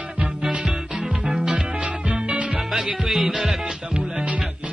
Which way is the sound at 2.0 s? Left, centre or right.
Right.